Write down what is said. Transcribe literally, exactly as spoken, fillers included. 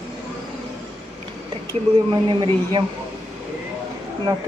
Такі були в мене мрії. На.